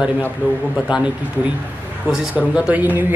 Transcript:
बारे में आप लोगों को बताने की पूरी कोशिश करूँगा। तो ये न्यू।